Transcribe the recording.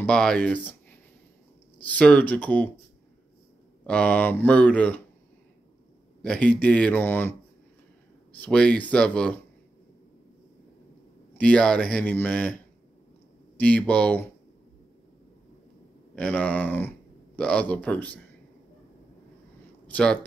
Bias surgical murder that he did on Swave Sevah, D.I. the Henny Man, Debo, and the other person. Which I